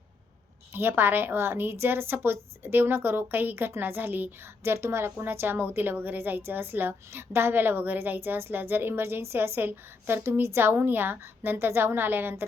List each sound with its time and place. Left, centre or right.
0.7 s a woman's voice: right